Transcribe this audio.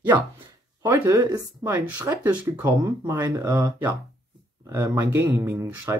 Ja, heute ist mein Schreibtisch gekommen, mein Gaming-Schreibtisch.